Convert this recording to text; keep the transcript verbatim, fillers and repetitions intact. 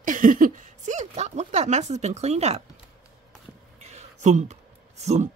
See, that, look, that mess has been cleaned up. Thump, thump.